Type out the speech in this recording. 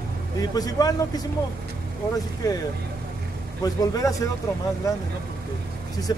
Y pues igual no quisimos, ahora sí que, pues volver a hacer otro más grande, ¿no? Porque sí se